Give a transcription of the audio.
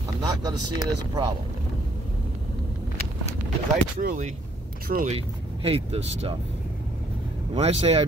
I'm not going to see it as a problem. Because I truly, truly hate this stuff. And when I say I